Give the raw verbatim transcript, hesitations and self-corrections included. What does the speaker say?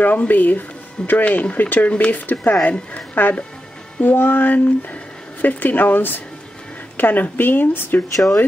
Ground beef, drain, return beef to pan. Add one fifteen ounce can of beans, your choice.